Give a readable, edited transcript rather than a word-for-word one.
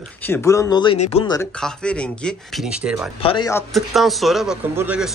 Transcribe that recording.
Şimdi buranın olayı ne? Bunların kahverengi pirinçleri var. Parayı attıktan sonra bakın burada.